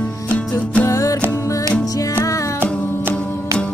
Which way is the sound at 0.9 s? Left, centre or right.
Left.